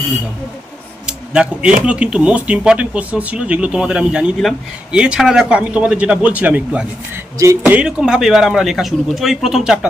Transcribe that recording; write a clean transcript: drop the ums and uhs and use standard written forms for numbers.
দেখো এইগুলো কিন্তু most important question ছিল, যেগুলো তোমাদের আমি জানিয়ে দিলাম। এছাড়া দেখো আমি তোমাদের যেটা বলছিলাম একটু আগে, যে এইরকমভাবে এবার আমরা লেখা শুরু করছি। ওই প্রথম চ্যাপ্টার।